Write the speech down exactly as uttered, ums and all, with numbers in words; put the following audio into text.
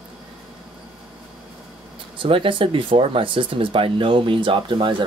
So like I said before, my system is by no means optimized at